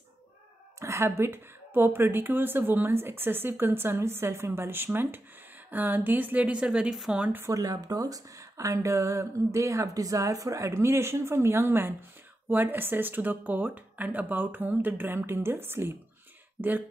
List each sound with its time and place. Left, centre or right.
0.7 s speech: right; by 7.2 s centre
7.5 s speech: right